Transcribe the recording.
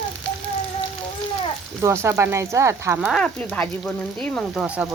डोसा बनायचा. थांबा, आपली भाजी बनवून दे, मग डोसा.